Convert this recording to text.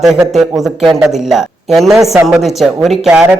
അദ്ദേഹത്തെ ഒതുക്കേണ്ടതില്ല. എന്നെ സംബന്ധിച്ച് ഒരു ക്യാരക്ടർ.